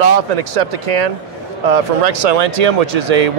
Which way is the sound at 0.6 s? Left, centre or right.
Right.